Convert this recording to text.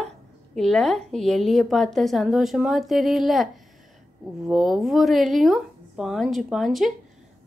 இல்லை எலியை பார்த்த சந்தோஷமா தெரியல. ஒவ்வொரு எலியும் பாஞ்சு பாஞ்சு.